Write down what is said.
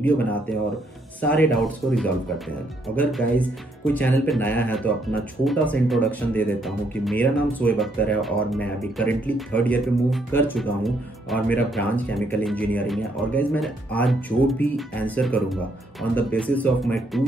Video बनाते हैं और सारे डाउट्स को रिजॉल्व करते हैं। अगर गाइज कोई चैनल पे नया है तो अपना छोटा सा इंट्रोडक्शन दे देता हूँ कि मेरा नाम सोएब अख्तर है और मैं अभी currently third year पे मूव कर चुका हूँ और मेरा branch chemical engineering है। और गाइज मैंने आज जो भी आंसर करूँगा on the basis of my 2